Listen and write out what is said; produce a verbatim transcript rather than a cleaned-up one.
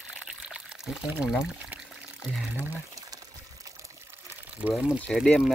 Nước nó còn nóng. À, nóng quá. Bữa mình sẽ đem.